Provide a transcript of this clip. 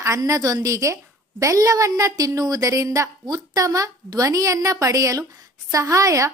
ಅನ್ನದೊಂದಿಗೆ ಬೆಲ್ಲವನ್ನು ತಿನ್ನುವುದರಿಂದ ಉತ್ತಮ ಧ್ವನಿಯನ್ನ ಪಡೆಯಲು ಸಹಾಯ.